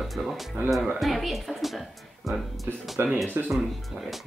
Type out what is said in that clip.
Äpple, va? Eller vad är det? Nej, jag vet faktiskt inte. Nej, där nere ser ut som, jag vet.